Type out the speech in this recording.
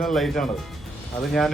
ലൈറ്റാണത്. അത് ഞാൻ.